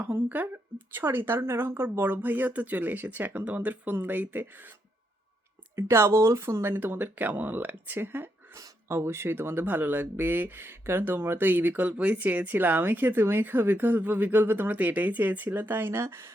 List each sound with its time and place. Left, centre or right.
0.0 s speech: right
5.7 s speech: right